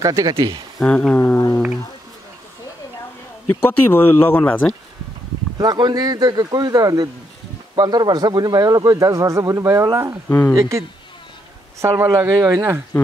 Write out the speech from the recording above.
कति कति। यो कति भयो लगाउनु भएको चाहिँ? लगाउने त कोही त 15 वर्ष पनि भयो होला, कोही 10 वर्ष पनि भयो होला, एकै सालमा लगायो होइन।